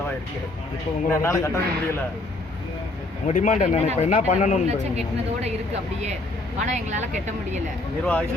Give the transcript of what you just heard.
இருக்கு. இப்போ உங்களோட என்னால் கட்டவே முடியல. உங்கள் டிமாண்ட் என்ன? இப்போ என்ன பண்ணணும்னு? லட்சம் கெட்டினதோட இருக்கு அப்படியே. பணம் எங்களால கெட்ட முடியல. நிர்வாக.